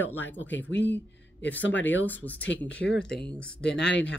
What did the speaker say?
Like, okay, if somebody else was taking care of things, then I didn't have